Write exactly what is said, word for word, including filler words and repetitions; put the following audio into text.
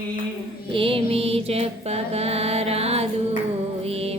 ఏమి చెప్పక రాదు.